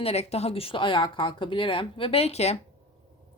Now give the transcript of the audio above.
Daha güçlü ayağa kalkabilirim ve belki.